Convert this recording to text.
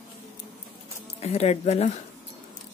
Red वाला।